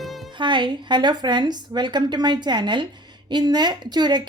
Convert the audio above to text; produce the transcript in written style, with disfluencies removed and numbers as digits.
Hi, hello friends, welcome to my channel. ഇന്ന് ചുരക്ക.